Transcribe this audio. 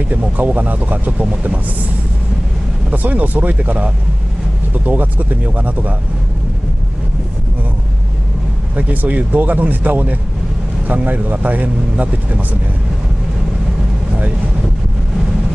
テムを買おうかなとかちょっと思ってます。なんかそういうのを揃えてからちょっと動画作ってみようかなとか、最近そういう動画のネタをね考えるのが大変になってきてますね。はい。